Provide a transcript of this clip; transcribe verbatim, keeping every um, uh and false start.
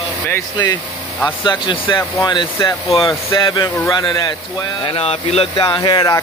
Basically, our suction set point is set for seven. We're running at twelve. And uh, if you look down here at our